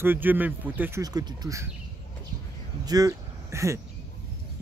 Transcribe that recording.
Que Dieu même protège tout ce que tu touches. Dieu,